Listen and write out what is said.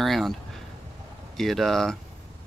Around. It